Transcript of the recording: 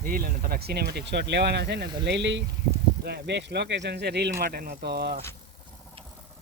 Reel અને થોડાક cinematic shot લેવાના છે ને, તો લઈ લઈ. બેસ્ટ લોકેશન છે રીલ માટેનો તો.